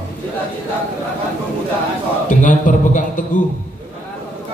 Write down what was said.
Cita-cita Gerakan Pemuda Ansor dengan berpegang teguh.